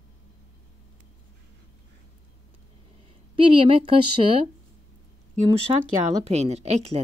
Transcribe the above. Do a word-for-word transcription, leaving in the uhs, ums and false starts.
Bir yemek kaşığı yumuşak yağlı peynir ekledim.